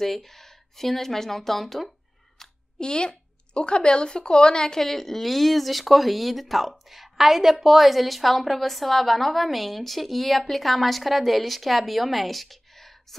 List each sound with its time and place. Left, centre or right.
0.0 s speech: centre
2.3 s a woman's voice: left; by 12.9 s centre